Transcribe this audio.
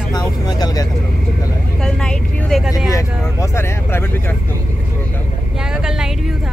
हाँ, उसमें कल गए थे हम लोग, कल नाइट व्यू देखा था यहाँ का। बहुत सारे हैं, प्राइवेट भी कर सकते हो एक्सप्लोर का। यहाँ का कल नाइट व्यू था।